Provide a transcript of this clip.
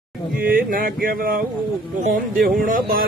એ ના કેવરાવું તો આમ દેહુણા બાર.